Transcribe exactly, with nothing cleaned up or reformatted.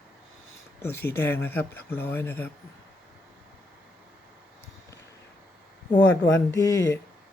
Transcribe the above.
ตัวสีแดงนะครับ หลักร้อยนะครับ งวดวันที่